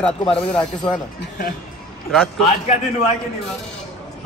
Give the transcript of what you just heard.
रात को 12 बजे रात के सोया ना। रात को। आज का दिन हुआ कि नहीं हुआ?